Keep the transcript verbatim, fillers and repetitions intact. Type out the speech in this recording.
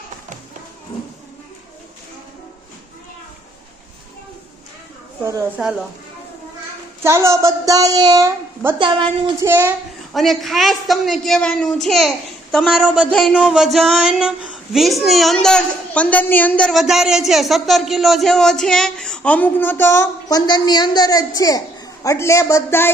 સરસ. હાલો, ચાલો, બધાએ બતાવવાનું છે અને ખાસ તમને કહેવાનું છે, તમારો બધાયનો વજન વીસની અંદર, પંદરની અંદર વધારે છે, સત્તર કિલો જેવો છે, અમુકનો તો પંદરની અંદર જ છે, એટલે બધા.